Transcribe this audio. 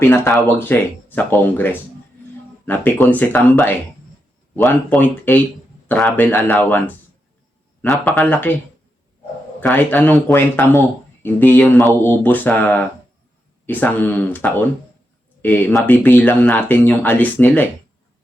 Pinatawag siya eh, sa Congress. Napikon si Tamba eh. 1.8 travel allowance. Napakalaki. Kahit anong kwenta mo, hindi yun mauubos sa isang taon. Eh, mabibilang natin yung alis nila eh.